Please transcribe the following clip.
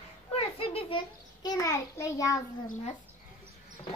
Burası bizim genellikle yazdığımız.